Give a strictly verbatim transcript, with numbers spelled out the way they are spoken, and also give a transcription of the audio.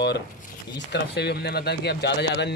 और इस तरफ से भी हमने मतलब कि अब ज़्यादा ज़्यादा।